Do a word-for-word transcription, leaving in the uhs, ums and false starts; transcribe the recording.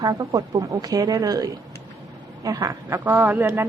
ค้าก็กดปุ่มโอเคได้เลย เนี่ยค่ะ แล้วก็เลื่อนด้าน